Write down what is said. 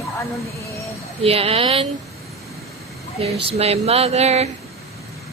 Ano ni Yan. There's my mother.